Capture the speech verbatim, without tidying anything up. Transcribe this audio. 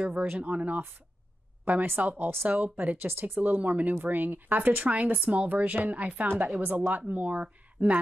Version on and off by myself also, but it just takes a little more maneuvering. After trying the small version, I found that it was a lot more manageable.